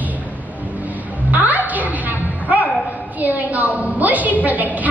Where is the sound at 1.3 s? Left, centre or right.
Right.